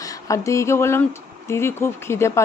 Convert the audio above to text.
আর দিদিকে বললাম, দিদি খুব খিদে।